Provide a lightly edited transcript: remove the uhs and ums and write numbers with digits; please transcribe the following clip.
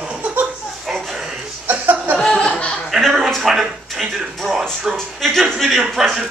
Okay. And everyone's kind of painted in broad strokes. It gives me the impression